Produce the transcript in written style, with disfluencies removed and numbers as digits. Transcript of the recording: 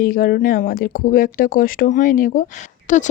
এই কারণে আমাদের খুব একটা কষ্ট হয়নি গো। তো।